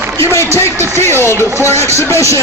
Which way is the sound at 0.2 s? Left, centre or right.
Left.